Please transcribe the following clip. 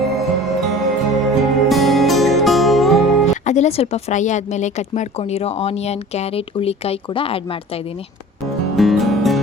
ಅದೆಲ್ಲ ಸ್ವಲ್ಪ ಫ್ರೈ ಆದಮೇಲೆ ಕಟ್ ಮಾಡ್ಕೊಂಡಿರೋ ಆನಿಯನ್, ಕ್ಯಾರೆಟ್, ಹುಳ್ಳಿಕಾಯಿ ಕೂಡ ಆ್ಯಡ್ ಮಾಡ್ತಾಯಿದ್ದೀನಿ.